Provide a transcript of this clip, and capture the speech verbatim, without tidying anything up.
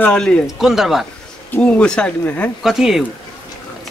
रहलियै। कोन दरबार? उ ओ साइड में है। कथी है उ?